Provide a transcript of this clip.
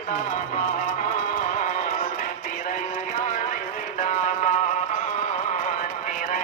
तिरंगा जिंदाबाद।